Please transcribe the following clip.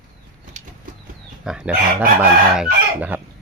อ่ะแนวทางรัฐบาลไทยนะครับ